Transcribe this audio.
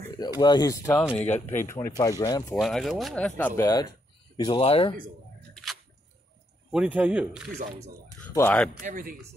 Well, he's telling me he got paid 25 grand for it. I said, well, that's not bad. He's a liar? He's a liar. What did he tell you? He's always a liar. Well, Everything he says.